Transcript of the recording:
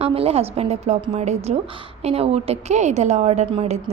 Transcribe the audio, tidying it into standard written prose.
ಆಮೇಲೆ ಹಸ್ಬೆಂಡೇ ಪ್ಲಾಪ್ ಮಾಡಿದರು. ಇನ್ನು ಊಟಕ್ಕೆ ಇದೆಲ್ಲ ಆರ್ಡರ್ ಮಾಡಿದ್ದು.